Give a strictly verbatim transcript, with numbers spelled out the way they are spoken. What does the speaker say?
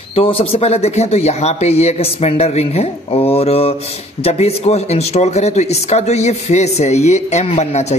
तो सबसे पहले देखें तो यहाँ पे ये एक स्पेंडर रिंग है और जब भी इसको इंस्टॉल करें तो इसका जो ये फेस है ये एम बनना चाहिए।